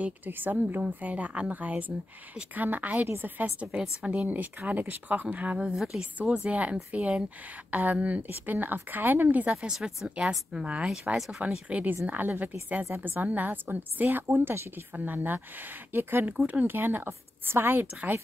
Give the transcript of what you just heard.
Durch Sonnenblumenfelder anreisen. Ich kann all diese Festivals, von denen ich gerade gesprochen habe, wirklich so sehr empfehlen. Ich bin auf keinem dieser Festivals zum ersten Mal. Ich weiß, wovon ich rede. Die sind alle wirklich sehr, sehr besonders und sehr unterschiedlich voneinander. Ihr könnt gut und gerne auf 2, 3